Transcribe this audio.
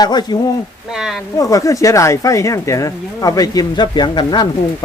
ค่อยสิหุง แม่น โอ้ย ข้อยคือเสียดายไฟแฮงแท้ฮะ เอาไปจิ้มซะเปียงกันนั่นหุงไ